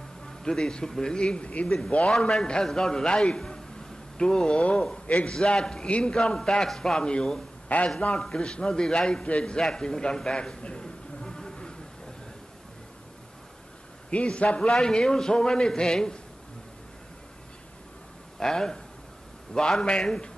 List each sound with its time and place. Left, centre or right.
0.4 s a man's voice: centre
2.0 s a man's voice: centre
5.0 s a man's voice: left
5.3 s a man's voice: centre
7.6 s a man's voice: left
8.1 s a man's voice: centre
11.2 s insect: centre
14.1 s a man's voice: left
14.7 s a man's voice: centre
18.4 s a man's voice: centre